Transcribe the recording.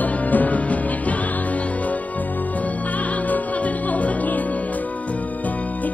And I'm coming home again.